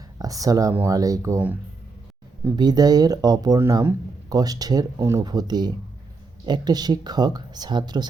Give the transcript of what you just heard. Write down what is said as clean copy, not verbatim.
আসসালামু আলাইকুম। বিদায়ের অপর নাম কষ্টের অনুভূতি। একটা শিক্ষক ছাত্র।